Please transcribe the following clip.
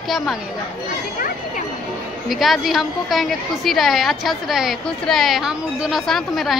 क्या मांगेगा विकास जी? हमको कहेंगे खुशी रहे, अच्छा से रहे, खुश रहे, हम दोनों साथ में रहे।